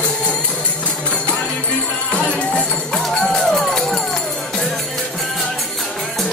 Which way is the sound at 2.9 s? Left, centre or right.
Centre.